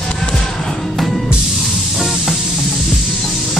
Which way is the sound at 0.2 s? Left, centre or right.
Centre.